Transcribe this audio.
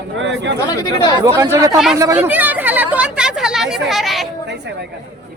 लोकांच्या व्यथा मांडल्या पाहिजे ना. किती वेळ झाला? 2 तास झाला आम्ही बाहेर आहे.